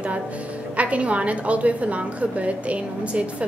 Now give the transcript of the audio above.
Dat ek en Johan het albei vir lank gebid en ons het vir